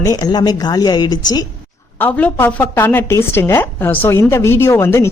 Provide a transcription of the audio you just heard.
எல்லாமே காலி ஆயிடுச்சு. அவ்வளோ பர்ஃபெக்டான டேஸ்ட்டுங்க. ஸோ இந்த வீடியோ வந்து